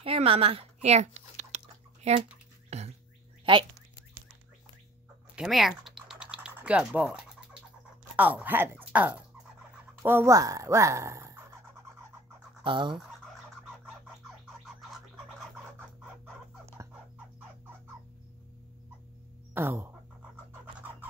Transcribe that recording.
Here, Mama. Here. Here. Hey. Come here. Good boy. Oh, heavens. Oh. Well, what? What? Oh. Oh.